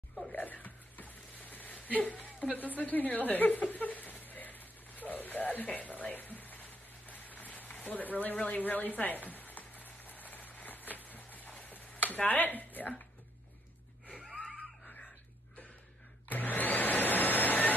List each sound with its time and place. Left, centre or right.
0.3 s a sound: left
7.8 s speech: left
8.5 s a sound: left
12.3 s speech: left
14.3 s wheeze: centre
16.3 s vacuum cleaner: left